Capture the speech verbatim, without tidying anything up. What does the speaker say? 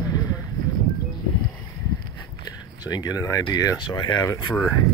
So you can get an idea. So I have it for